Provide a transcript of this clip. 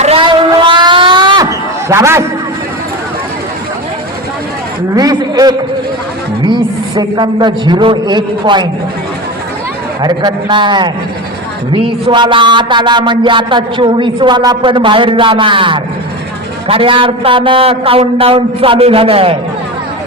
अरे वा, शाबास. 20-1, 20 second 01 point. हरकत नाही. 20 वाला आत आला म्हणजे आता 24 वाला पण बाहेर जाणार. खऱ्या अर्थानं काउंटडाऊन चालू झालंय.